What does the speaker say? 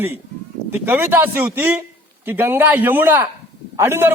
ती कविता अशी होती की गंगा यमुना आणि.